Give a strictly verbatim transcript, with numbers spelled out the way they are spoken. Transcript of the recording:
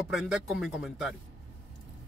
Sorprender con mi comentario.